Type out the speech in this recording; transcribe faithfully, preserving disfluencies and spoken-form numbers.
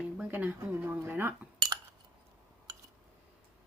เบิ่งกันนะหูมองแล้วเนาะ